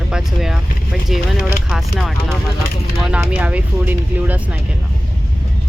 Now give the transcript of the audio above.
पाच वेळा, पण जेवण एवढं खास नाही वाटलं आम्हाला, म्हणून आम्ही यावेळी फूड इन्क्लूडच नाही केलं.